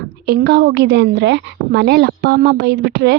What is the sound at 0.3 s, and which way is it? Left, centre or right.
A woman's voice, right.